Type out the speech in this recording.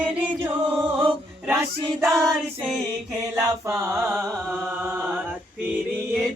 যুগ, রাশিদার সেই খেলাফত ফিরিয়ে।